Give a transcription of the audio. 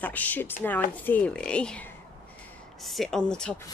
That should now, in theory, sit on the top of